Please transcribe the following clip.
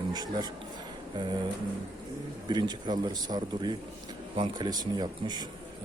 Gelmişler. Birinci kralları Sarduri Van Kalesi'ni yapmış.